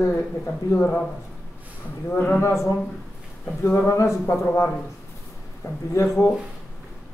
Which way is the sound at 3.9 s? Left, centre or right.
Left.